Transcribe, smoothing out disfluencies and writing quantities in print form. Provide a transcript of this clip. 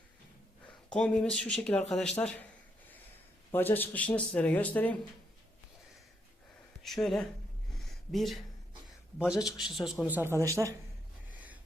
Kombimiz şu şekilde arkadaşlar. Baca çıkışını sizlere göstereyim. Şöyle bir baca çıkışı söz konusu arkadaşlar.